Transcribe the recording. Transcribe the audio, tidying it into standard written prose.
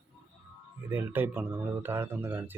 ഇത് എൽ ടൈപ്പാണ്, നമ്മൾ താഴെ നിന്ന് കാണിച്ചത്.